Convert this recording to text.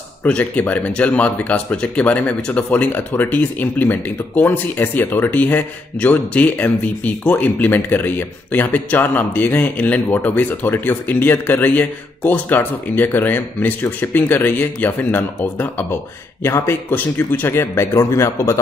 Project के बारे में, जल मार्ग विकास प्रोजेक्ट के बारे में। Which of the following authorities implementing, तो कौन सी ऐसी अथॉरिटी है जो JMVP को इंप्लीमेंट कर रही है? तो यहाँ पे चार नाम दिए गए हैं, Inland Waterways Authority of India कर रही है, coast guards of India कर रहे हैं, ministry of shipping कर रही है, या फिर none of the above. यहाँ पे क्वेश्चन क्यों पूछा गया, बैकग्राउंड भी मैं आपको बता।